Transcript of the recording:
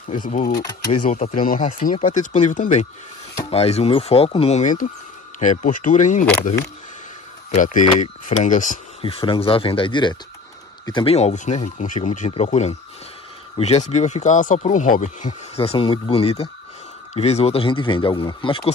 Eu vou, vez ou outra, tirando uma racinha para ter disponível também. Mas o meu foco no momento é postura e engorda, viu? Para ter frangas e frangos à venda aí direto. E também ovos, né? Como chega muita gente procurando. O GSB vai ficar só por um hobby. São muito bonita. De vez ou outra a gente vende alguma. Mas ficou